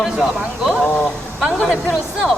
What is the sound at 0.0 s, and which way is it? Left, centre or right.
Speech, centre.